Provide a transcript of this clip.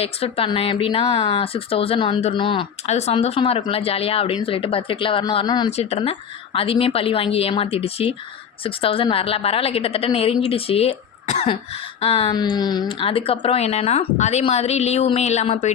Expect பண்ணேன் எப்படின்னா 6000 வந்துடணும், அது சந்தோஷமாக இருக்கும்ல ஜாலியாக அப்படின்னு சொல்லிட்டு பர்த்டேக்கெலாம் வரணும் வரணும்னு நினச்சிட்டு இருந்தேன். அதையுமே பழி வாங்கி ஏமாற்றிடுச்சு. 6000 வரல, பரவாயில்ல, கிட்டத்தட்ட நெருங்கிடுச்சு. அதுக்கப்புறம் என்னென்னா அதே மாதிரி லீவுமே இல்லாமல் போயிடுச்சு.